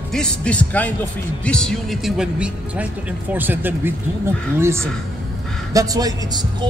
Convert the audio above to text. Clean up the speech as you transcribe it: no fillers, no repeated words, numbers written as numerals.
This kind of disunity, when we try to enforce it, then we do not listen. That's why it's called.